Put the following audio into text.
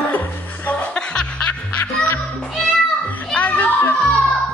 I just.